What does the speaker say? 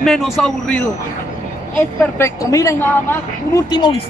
Menos aburrido. Es perfecto, miren nada más, un último vistazo.